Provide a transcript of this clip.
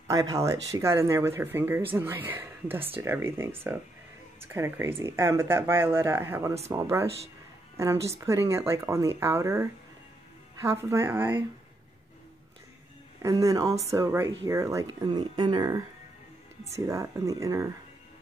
Eye palette. She got in there with her fingers and like dusted everything, so it's kind of crazy. But that Violetta I have on a small brush, and I'm just putting it like on the outer half of my eye. And then also right here, like in the inner, you can see that in the inner.